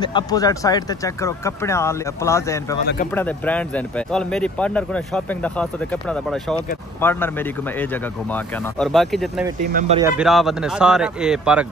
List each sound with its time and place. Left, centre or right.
0.0 s speech: centre
9.7 s speech: right
9.9 s speech: centre